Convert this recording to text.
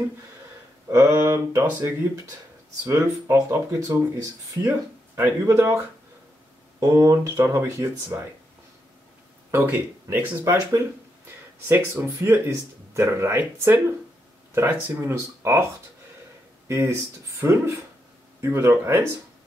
Das ergibt 12, 8 abgezogen ist 4, ein Übertrag und dann habe ich hier 2. Okay, nächstes Beispiel. 6 und 4 ist 13. 13 minus 8 ist 5, Übertrag 1.